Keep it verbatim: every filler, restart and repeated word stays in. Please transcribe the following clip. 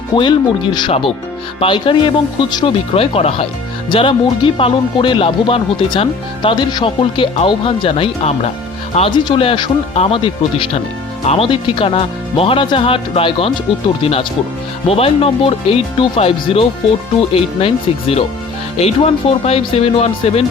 কোয়েল মুরগির শাবক পাইকারি এবং খুচরো বিক্রয় করা হয়। যারা মুরগি পালন করে লাভবান হতে চান, তাদের সকলকে আহ্বান জানাই আমরা। আজই চলে আসুন আমাদের প্রতিষ্ঠানে। আমাদের ঠিকানা মহারাজাহাট, রায়গঞ্জ, উত্তর Dinajpur. Mobile number eight two five zero four two eight nine six zero, eight one four five seven one seven.